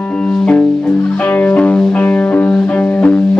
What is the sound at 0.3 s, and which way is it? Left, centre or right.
Music, left.